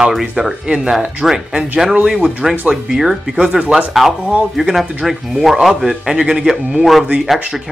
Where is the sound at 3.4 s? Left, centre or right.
Centre.